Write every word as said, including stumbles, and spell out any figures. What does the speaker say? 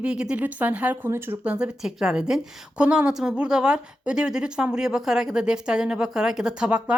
Bilgidir. Lütfen her konuyu çocuklarınıza bir tekrar edin. Konu anlatımı burada var. Ödevi de lütfen buraya bakarak ya da defterlerine bakarak ya da tabaklar.